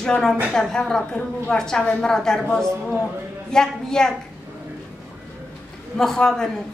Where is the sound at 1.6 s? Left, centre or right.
Centre.